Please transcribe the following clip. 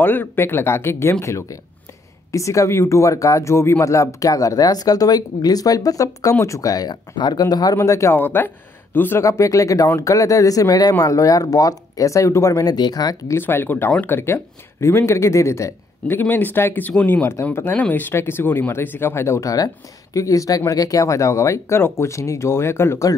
All pack लगा के game खेलोगे। किसी का भी यूट्यूबर का जो भी मतलब क्या करता है आजकल तो भाई ग्लिच फाइल मतलब कम हो चुका है। हर बंदा क्या होता है दूसरे का पैक लेके डाउनलोड कर लेता है। जैसे मेरा ही मान लो यार, बहुत ऐसा यूट्यूबर मैंने देखा कि ग्लिच फाइल को डाउनलोड करके रिविन करके दे देता है। लेकिन मैं स्ट्राइक किसी को नहीं मारता, मैं पता है ना, मैं स्ट्राइक किसी को नहीं मारता, इसी का फ़ायदा उठा रहा है। क्योंकि स्ट्राइक मार के क्या फ़ायदा होगा भाई, करो कुछ नहीं, जो है कर लो कर लो।